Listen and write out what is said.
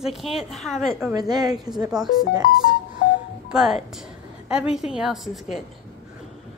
I can't have it over there because it blocks the desk. But everything else is good.